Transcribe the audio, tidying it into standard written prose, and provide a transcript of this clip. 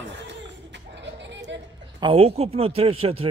A ukupno 34.